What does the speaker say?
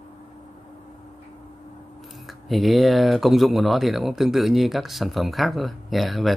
Thì cái công dụng của nó thì nó cũng tương tự như các sản phẩm khác thôi. Yeah, về.